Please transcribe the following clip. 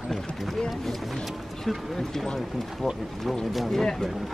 You see why you can spot it rolling down. Yeah.